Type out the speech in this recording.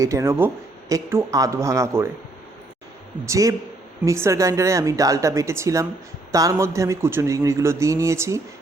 বেটে নেবো একটু আধ ভাঙা করে। যে মিক্সার গ্রাইন্ডারে আমি ডালটা বেটেছিলাম তার মধ্যে আমি কুচো চিংড়িগুলো দিয়ে নিয়েছি।